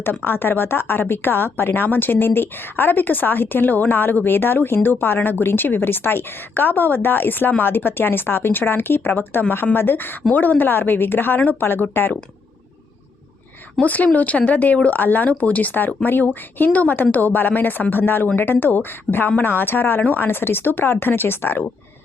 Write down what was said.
ఆ తర్వాత అరబిక్గా పరిణామం చెందింది. అరబిక్ సాహిత్యంలో 4 వేదాలు హిందూ పాలన గురించి వివరిస్తాయి. కాబా వద్ద ఇస్లాం ఆధిపత్యాన్ని స్థాపించడానికి ప్రవక్త మహమ్మద్ 360 విగ్రహాలను పలగొట్టారు. ముస్లింలు చంద్రదేవుడు అల్లాను పూజిస్తారు మరియు హిందూ మతంతో బలమైన సంబంధాలు ఉండటంతో బ్రాహ్మణ ఆచారాలను అనుసరిస్తూ ప్రార్థన చేస్తారు.